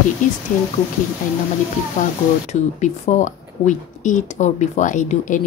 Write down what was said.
He is still cooking. I normally prefer go to before we eat or before I do any.